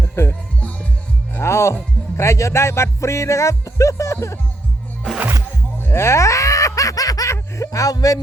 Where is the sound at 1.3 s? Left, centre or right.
Left.